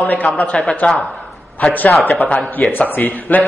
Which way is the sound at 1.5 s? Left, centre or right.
Left.